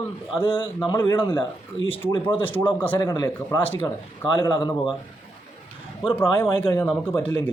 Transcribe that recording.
അത് നമ്മൾ വീണമെന്നില്ല. ഈ സ്റ്റൂൾ, ഇപ്പോഴത്തെ സ്റ്റൂളും കസേര കണ്ടില്ലേ, പ്ലാസ്റ്റിക്കാണ്, കാലുകൾ അകന്നു പോകാം. ഒരു പ്രായമായി കഴിഞ്ഞാൽ നമുക്ക് പറ്റില്ലെങ്കിൽ.